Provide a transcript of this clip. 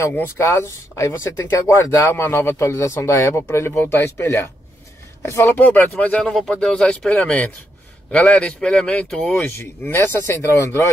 Alguns casos, aí você tem que aguardar uma nova atualização da Apple para ele voltar a espelhar. Aí você fala: pô, Alberto, mas eu não vou poder usar espelhamento. Galera, espelhamento hoje, nessa central Android,